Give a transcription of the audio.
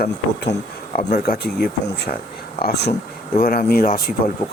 প্রথম আপনার কাছে গিয়ে পৌঁছায়। আসুন এবার আমি রাশিফল।